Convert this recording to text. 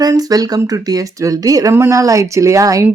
Friends, welcome to TS jewellery. ரொம்ப நாள் ஆயிடுச்சு இல்லையா?